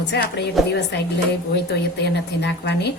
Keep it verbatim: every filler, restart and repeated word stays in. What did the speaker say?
છે. આપણે એક દિવસ આગલે હોય તો એ તે નથી નાખવાની.